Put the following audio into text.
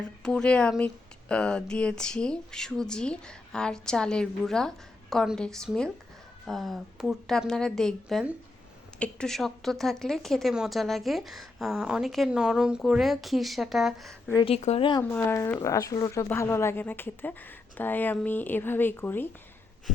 পুরে আমি দিয়েছি সুজি আর চালের গুঁড়া, কনডেন্স মিল্ক। পুরটা আপনারা দেখবেন একটু শক্ত থাকলে খেতে মজা লাগে। অনেকে নরম করে খিরসাটা রেডি করে, আমার আসলে ওটা ভালো লাগে না খেতে, তাই আমি এভাবেই করি।